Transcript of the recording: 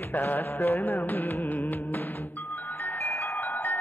శాసనం.